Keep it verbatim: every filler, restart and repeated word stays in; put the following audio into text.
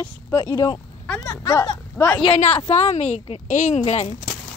But you don't. I'm not. But, I'm not, but you're not from England.